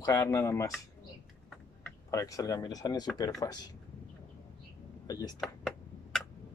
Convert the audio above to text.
Nada más para que salga. Mire, sale súper fácil. Ahí está.